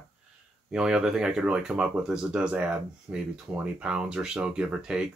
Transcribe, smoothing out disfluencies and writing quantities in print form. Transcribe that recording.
The only other thing I could really come up with is it does add maybe 20 pounds or so, give or take.